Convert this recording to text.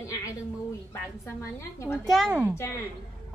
អាវនឹងមួយបើកសិនមិញណាខ្ញុំអត់ អញ្ចឹង ចា។